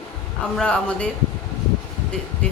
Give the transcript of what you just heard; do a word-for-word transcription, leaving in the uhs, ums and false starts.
আমরা আমাদের।